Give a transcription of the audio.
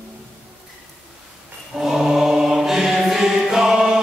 Magnificat.